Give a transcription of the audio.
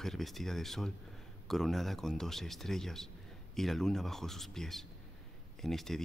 Vestida de sol, coronada con 12 estrellas y la luna bajo sus pies. En este